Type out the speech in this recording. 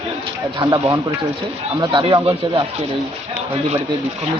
ঝান্ডা বহন করে চলছে। আমরা তারই অঙ্গ হিসেবে আজকের এই হলদিবাড়িতে বিক্ষোভ।